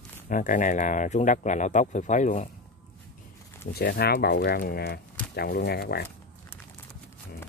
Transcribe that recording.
Đó, cây này là xuống đất là nó tốt phơi phới luôn. Mình sẽ tháo bầu ra mình trồng luôn nha các bạn.